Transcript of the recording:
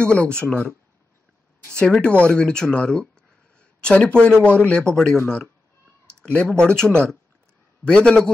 లగుచున్నారు, చెవిటి వారు వినుచున్నారు, చనిపోయిన వారు లేపబడి ఉన్నారు, లేపబడుచున్నారు, పేదలకు.